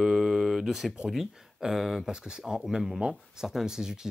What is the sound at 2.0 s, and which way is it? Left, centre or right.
Speech, centre.